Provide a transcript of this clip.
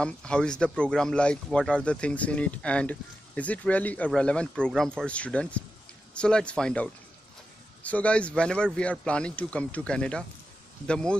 How is the program like? What are the things in it? And is it really a relevant program for students? So let's find out. So guys, whenever we are planning to come to Canada, the most